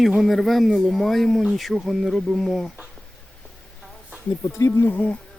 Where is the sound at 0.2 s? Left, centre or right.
Centre.